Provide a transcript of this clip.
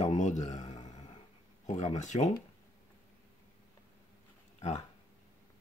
En mode programmation. Ah.